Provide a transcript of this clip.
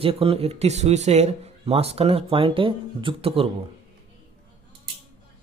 যে কোনো একটি সুইচের মাঝখানের পয়েন্টে যুক্ত করব।